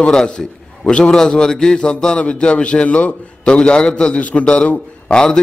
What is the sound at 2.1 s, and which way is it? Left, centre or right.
A man's voice, left.